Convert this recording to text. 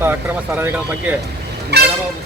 ಅಕ್ರಮ ಸಾರಾಯಿಗಳ ಬಗ್ಗೆ ಮೇಡಮ್.